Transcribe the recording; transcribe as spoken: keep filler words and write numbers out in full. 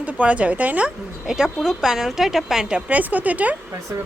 পরা যাবে, তাই না? এটা পুরো প্যানেলটা, এটা প্যান্টটা। প্রাইস কত এটা? প্রাইস।